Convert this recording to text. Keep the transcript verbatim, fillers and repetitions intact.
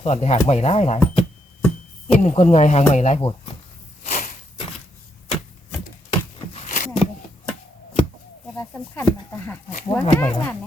สอนแต่หากใหม่หลายหลาย เห็นหนึ่งคนไงหากใหม่หลายโหด แต่ว่าสำคัญมาแต่หัก ว่าหากใหม่ งาม.